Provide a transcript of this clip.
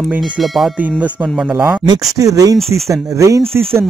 கம்பெனிஸ்ல பார்த்து இன்வெஸ்ட்மெண்ட் பண்ணலாம். Next rain season. Rain season.